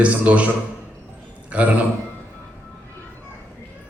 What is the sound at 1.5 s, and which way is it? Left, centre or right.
Speech, right.